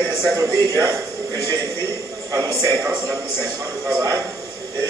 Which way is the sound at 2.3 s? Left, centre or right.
Right.